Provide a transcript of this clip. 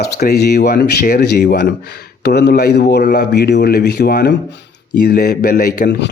Subscribe ചെയ്യുവാനും share ചെയ്യുവാനും തുടർന്നുള്ള ഇതുപോലുള്ള വീഡിയോകൾ ലഭിക്കുവാനും ഇതിലെ ബെല്ലൈക്കൺ.